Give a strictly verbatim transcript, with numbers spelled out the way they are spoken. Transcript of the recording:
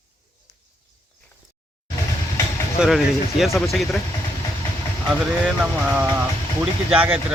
Sir ಹೇಳಿ, ಏನು ಸಮಸ್ಯೆ ಆಗೈತ್ರಿ? ಆದ್ರೆ ನಮ್ಮ ಹೂಡಿಕೆ ಜಾಗ ಐತ್ರಿ.